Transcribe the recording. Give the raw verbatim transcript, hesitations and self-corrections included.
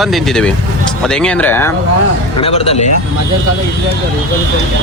ತಿಂತಿದ್ದೀವಿ. ಅದು ಹೆಂಗೆ ಅಂದರೆ, ಹಣೆ ಬರದಲ್ಲಿ.